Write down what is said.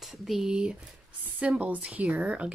The symbols here, I'll